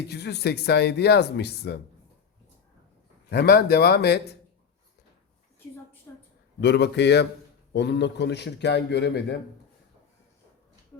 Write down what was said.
887 yazmışsın. Hemen devam et. 264. Dur bakayım. Onunla konuşurken göremedim.